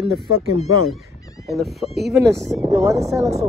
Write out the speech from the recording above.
In the fucking Bronx. And even the why they sound like so.